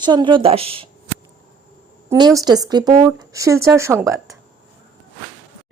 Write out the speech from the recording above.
Chandra Das. News desk report, Silchar সংবাদ।